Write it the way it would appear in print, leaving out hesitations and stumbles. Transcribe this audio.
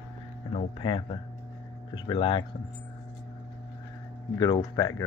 And old Panther just relaxing. Good old fat girl.